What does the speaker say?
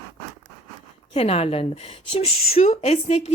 Kenarlarında. Şimdi şu esnekliği